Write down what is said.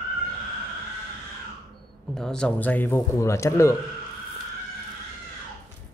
Đó, dòng dây vô cùng là chất lượng.